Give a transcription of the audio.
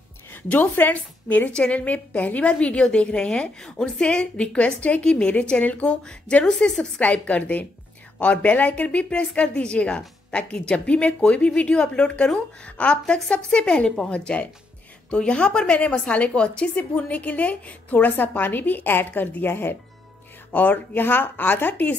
जो फ्रेंड्स मेरे चैनल में पहली बार वीडियो देख रहे हैं उनसे रिक्वेस्ट है कि मेरे चैनल को ज़रूर से सब्सक्राइब कर दें और बेल आइकन भी प्रेस कर दीजिएगा ताकि जब भी मैं कोई भी वीडियो अपलोड करूं आप तक सबसे पहले पहुंच जाए। तो यहाँ पर मैंने मसाले को अच्छे से भूनने के लिए थोड़ा सा पानी भी ऐड कर दिया है और यहाँ आधा टी।